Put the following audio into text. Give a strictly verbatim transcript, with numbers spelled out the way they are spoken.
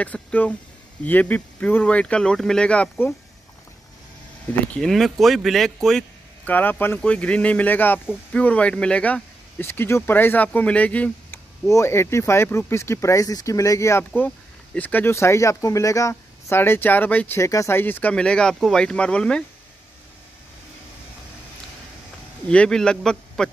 देख सकते हो, ये भी प्योर वाइट का लोट मिलेगा आपको। ये देखिए, इनमें कोई ब्लैक, कोई कालापन, कोई ग्रीन नहीं मिलेगा आपको, प्योर वाइट मिलेगा। इसकी जो प्राइस आपको मिलेगी वो eighty five rupees की प्राइस इसकी मिलेगी आपको। इसका जो साइज़ आपको मिलेगा साढ़े चार बाई छः का साइज़ इसका मिलेगा आपको वाइट मार्बल में। ये भी लगभग।